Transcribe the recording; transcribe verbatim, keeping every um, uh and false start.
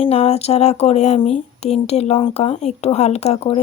নাড়াচাড়া করে আমি তিনটে লঙ্কা একটু হালকা করে।